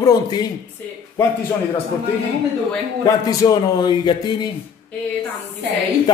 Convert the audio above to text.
Pronti? Sì. Quanti sono i trasportini? Due. Quanti sono i gattini? E tanti, sei.